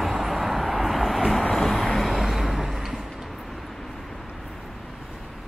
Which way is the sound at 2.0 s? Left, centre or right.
Centre.